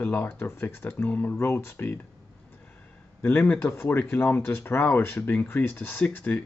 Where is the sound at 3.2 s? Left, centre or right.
Left.